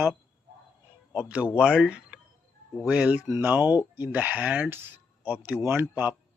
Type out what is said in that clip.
Of the world wealth now in the hands of the one